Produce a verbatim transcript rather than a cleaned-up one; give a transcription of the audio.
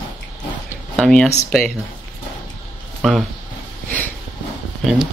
As minhas pernas. Ó. Vendo?